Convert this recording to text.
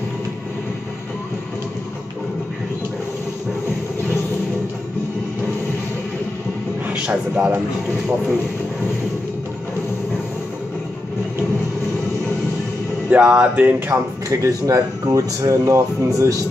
Scheiße, da hat er mich getroffen. Ja, den Kampf kriege ich nicht gut hin, offensichtlich.